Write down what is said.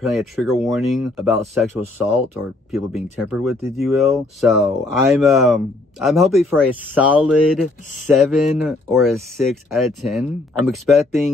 Apparently a trigger warning about sexual assault or people being tampered with, if you will. So I'm hoping for a solid 7 or a 6 out of 10. I'm expecting